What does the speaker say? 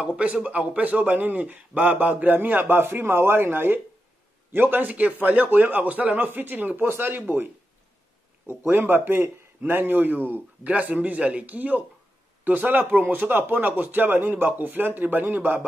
Akopesa yo banini, baGrammy, baAfrima Award na ye. Yokanisi ke Fally akosala no featuring mpo osali boye, okoyemba mpe nani oyo Grâce Mbizi aleki yo. Tosala promotion kaka mpona kotia banini, baconflit entre banini.